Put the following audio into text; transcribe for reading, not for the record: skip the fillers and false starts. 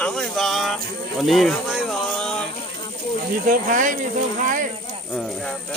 วันนี้ มีเซอร์ไพรส์มีเซอร์ไพรส์ เออ